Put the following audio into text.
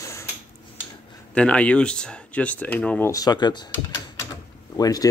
Then I used just a normal socket, wedged.